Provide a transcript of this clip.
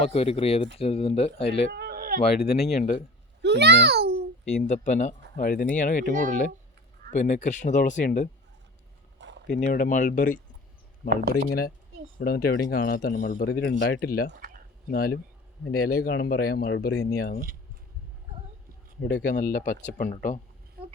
ഒക്കെ ഒരു ക്രിയേറ്റ് ചെയ്തിട്ടുണ്ട്. അതിൽ വഴുതനങ്ങയുണ്ട്, പിന്നെ ഈന്തപ്പന, വഴുതനങ്ങയാണ് ഏറ്റവും കൂടുതൽ. പിന്നെ കൃഷ്ണ തുളസിയുണ്ട്. പിന്നെ ഇവിടെ മൾബറി ഇങ്ങനെ ഇവിടെ വന്നിട്ട് എവിടെയും കാണാത്തതാണ്. മൾബറി ഇതിലുണ്ടായിട്ടില്ല, എന്നാലും ഇതിന്റെ ഇലയൊക്കെ കാണുമ്പോൾ പറയാം മൾബറി തന്നെയാണ്. ഇവിടെയൊക്കെ നല്ല പച്ചപ്പുണ്ട് കേട്ടോ.